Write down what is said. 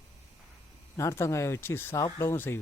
நார்த்தங்காயை வச்சு சாப்பிடவும் செய்வோம்.